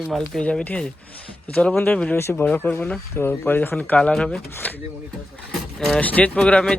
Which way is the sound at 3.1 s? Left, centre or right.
Left.